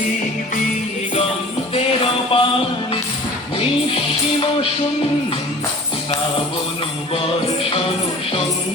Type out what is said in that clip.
দিগন্তের পারে নিঃসীম শূন্যে শ্রাবণ বর্ষণ।